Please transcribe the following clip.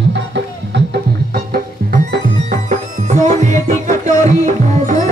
सोने दी कटोरी।